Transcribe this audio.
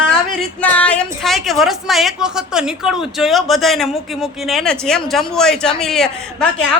આવી રીતના એમ થાય કે વર્ષમાં એક વખત તો નીકળવું જ જોઈએ હો, બધાયને મૂકી મૂકીને. એને જેમ જમવું હોય જમી લે, બાકી.